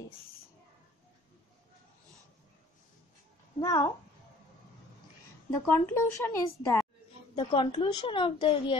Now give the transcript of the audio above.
Now, the conclusion is that the conclusion of the